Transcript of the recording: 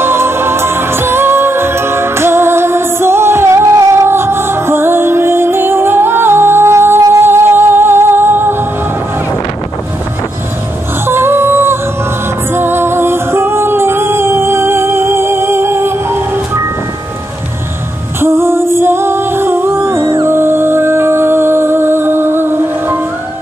简单所有关于你我。我在乎你，不在乎我。